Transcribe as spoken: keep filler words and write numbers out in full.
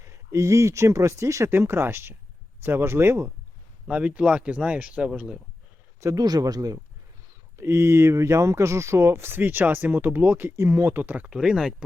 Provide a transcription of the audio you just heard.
І їй чим простіше, тим краще. Це важливо. Навіть лаки знають, що це важливо. Це дуже важливо. І я вам кажу, що в свій час і мотоблоки, і мототрактори, навіть.